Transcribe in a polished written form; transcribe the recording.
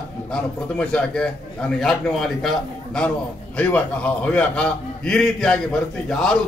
ನಾನು ಪ್ರಥಮ ಶಾಖೆ, ನಾನು ಯಾಜ್ಞಮಾಲಿಕ, ನಾನು ಹವ್ಯಕ, ಈ ರೀತಿಯಾಗಿ ಬರ್ತಿ ಯಾರು.